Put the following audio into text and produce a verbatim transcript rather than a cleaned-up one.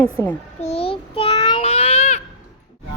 മിസ്സിന്.